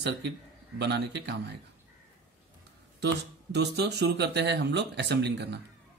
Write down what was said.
Circuit बनाने के काम आएगा। तो दोस्तों शुरू करते हैं हम लोग असेंबलिंग करना।